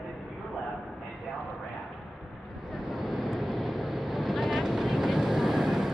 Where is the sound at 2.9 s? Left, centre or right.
Centre.